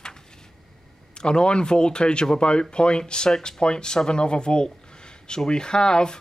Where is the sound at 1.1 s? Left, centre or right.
Left.